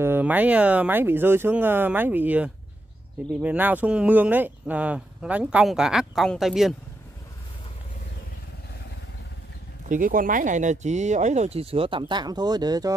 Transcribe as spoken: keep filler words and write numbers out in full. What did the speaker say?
Máy máy bị rơi xuống, máy bị bị, bị, bị lao xuống mương đấy, là nó đánh cong cả ắc cong tay biên. Thì cái con máy này là chỉ ấy thôi, chỉ sửa tạm tạm thôi để cho.